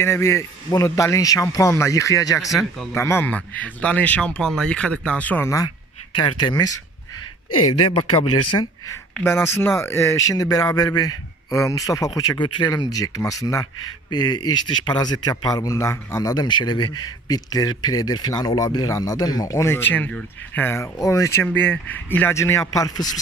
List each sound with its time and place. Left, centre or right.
0.0 s speech: centre
7.8 s speech: centre
9.2 s speech: centre